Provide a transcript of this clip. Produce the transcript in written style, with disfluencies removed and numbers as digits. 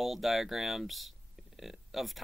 Diagrams of